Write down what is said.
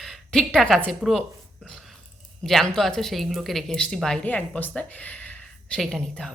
ঠিকঠাক আছে, পুরো জ্যান্ত আছে, সেইগুলোকে রেখে এসেছি বাইরে এক বস্তায়, সেইটা নিতে হবে।